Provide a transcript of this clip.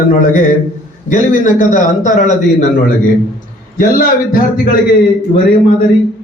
ನನ್ನೊಳಗೆ, ಗೆಲುವಿನ ಕದ ಅಂತರಾಳದಿ ನನ್ನೊಳಗೆ. ಎಲ್ಲ ವಿದ್ಯಾರ್ಥಿಗಳಿಗೆ ಇವರೇ ಮಾದರಿ.